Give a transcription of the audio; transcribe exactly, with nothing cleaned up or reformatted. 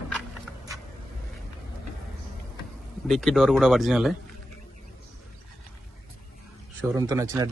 Dicky door కూడా ఒరిజినలే. షోరూమ్తో నచ్చిన.